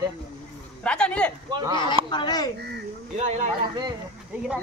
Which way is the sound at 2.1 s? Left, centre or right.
Centre.